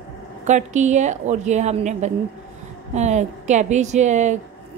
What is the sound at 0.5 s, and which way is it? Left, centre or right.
A woman's voice, right.